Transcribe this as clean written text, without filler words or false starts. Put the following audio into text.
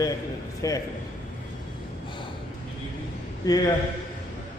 Attacking and attacking. Yeah.